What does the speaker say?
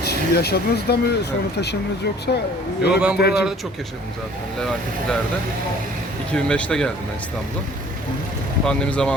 Yaşadınız da mı sonra taşındınız yoksa? öyle bir Yo, ben buralarda çok yaşadım zaten, Levent Etiler'de. 2005'te geldim ben İstanbul'a. Pandemi zamanı.